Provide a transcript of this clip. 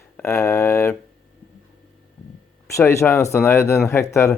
Przeliczając to na 1 hektar.